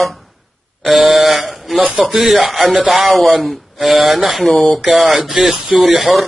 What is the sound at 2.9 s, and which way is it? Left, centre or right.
Speech, centre.